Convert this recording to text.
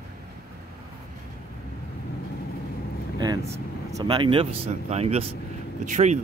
And it's a magnificent thing. The tree